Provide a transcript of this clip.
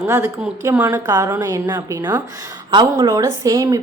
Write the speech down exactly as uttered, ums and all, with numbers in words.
அதுக்கு முக்கியமான காரணம் என்ன அப்படின்னா, அவங்களோட சேமிப்பு.